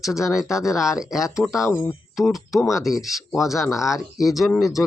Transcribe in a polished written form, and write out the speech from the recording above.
জানাই তাদের। আর এতটা উত্তর তোমাদের অজানা, আর এজন্যে।